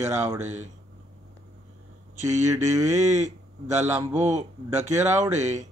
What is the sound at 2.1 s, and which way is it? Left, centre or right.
A man's voice, right.